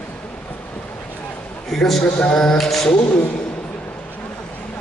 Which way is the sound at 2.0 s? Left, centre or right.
Left.